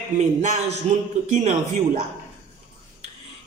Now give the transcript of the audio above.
Mennaj, moun ki nan vi w la.